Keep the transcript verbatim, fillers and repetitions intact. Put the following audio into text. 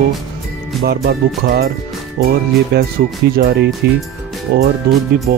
बार बार बुखार और ये भैंस सूखती जा रही थी और दूध भी बहुत।